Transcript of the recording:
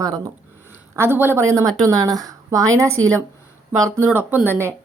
മാറുന്നു. അതുപോലെ പറയുന്ന മറ്റൊന്നാണ് വായനാശീലം വളർത്തുന്നതിനോടൊപ്പം തന്നെ.